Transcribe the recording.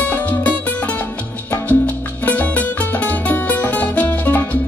(no speech)